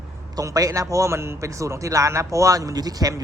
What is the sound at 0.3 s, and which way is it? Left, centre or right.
A man's voice, right.